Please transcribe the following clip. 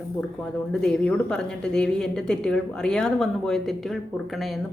പൊറുക്കും. അതുകൊണ്ട് ദേവിയോട് പറഞ്ഞിട്ട്, ദേവി എന്റെ തെറ്റുകൾ, അറിയാതെ വന്നു പോയ തെറ്റുകൾ പൊറുക്കണേ എന്ന്.